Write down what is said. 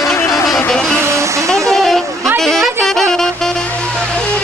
Haide, haide!